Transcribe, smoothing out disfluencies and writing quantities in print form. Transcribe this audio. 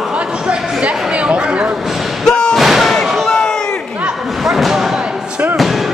Definitely on The big leg! Two.